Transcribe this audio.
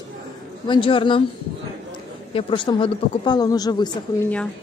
Buongiorno. Я в прошлом году покупала, он уже высох у меня.